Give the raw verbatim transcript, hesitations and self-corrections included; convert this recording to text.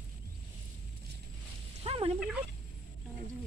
Ha, mana bagi?